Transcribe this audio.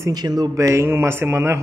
Sentindo bem, uma semana.